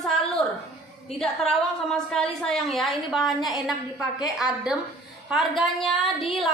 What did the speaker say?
Salur. Tidak terawang sama sekali sayang ya. Ini bahannya enak dipakai, adem. Harganya di